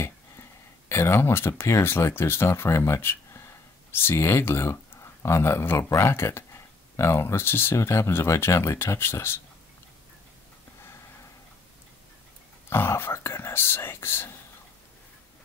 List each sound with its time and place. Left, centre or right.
0.0 s speech: left
7.7 s speech: left
12.6 s speech: left